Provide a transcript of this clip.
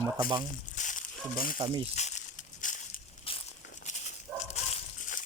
Matabang. Sobrang tamis.